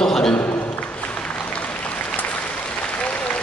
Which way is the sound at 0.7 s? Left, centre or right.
Left.